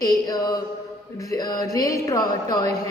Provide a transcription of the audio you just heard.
Rail toy है।